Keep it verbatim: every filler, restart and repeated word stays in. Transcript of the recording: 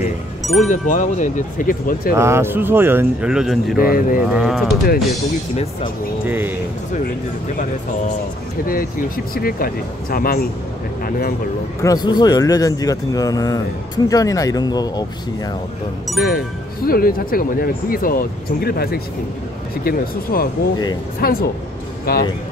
그걸 이제 보완하고자 이제 세계 두 번째로. 아, 수소 연, 연료전지로 네네네. 하는구나. 첫 번째는 이제 독일 지멘스하고 예. 수소 연료전지를 개발해서 최대 지금 십칠 일까지 자망이 네, 가능한 걸로. 그런 수소 연료전지 같은 거는 네. 충전이나 이런 거 없이 그냥 어떤? 네, 수소 연료전지 자체가 뭐냐면 거기서 전기를 발생시키는 거예요. 쉽게 말하면 수소하고 예. 산소가 예.